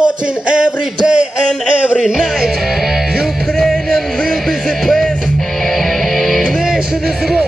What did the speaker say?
Every day and every night. Ukrainian will be the best nation in the world.